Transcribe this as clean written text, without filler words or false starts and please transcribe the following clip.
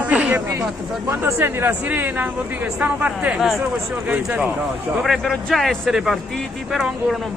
Quando senti la sirena vuol dire che stanno partendo, è solo questione organizzativa. Dovrebbero già essere partiti, però ancora non.